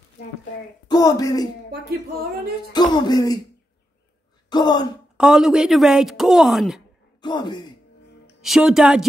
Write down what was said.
Red bird. Go on, baby. Whack your paw on it. Come on, baby. Come on. All the way to red. Go on. Come on, baby. Show Dad.